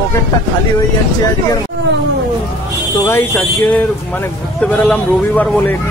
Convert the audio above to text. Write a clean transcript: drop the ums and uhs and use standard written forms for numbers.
পকেটটা খালি হয়ে যাচ্ছে আজকের। তো গাইস আজকের মানে ঘুরতে বেরোলাম রবিবার বলে।